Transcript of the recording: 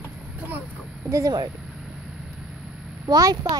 Come on, let's go. It doesn't work. Wi-Fi.